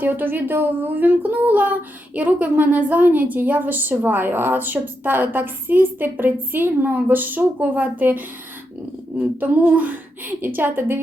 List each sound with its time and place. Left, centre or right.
0.0 s speech: right